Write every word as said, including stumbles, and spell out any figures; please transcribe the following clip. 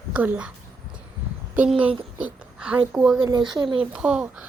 ก่อนล่ะ เป็นไงเด็กๆหายกลัวกันแล้วใช่ไหมพ่อ